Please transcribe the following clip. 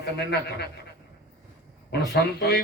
તમે ના કરો. પણ સંતો.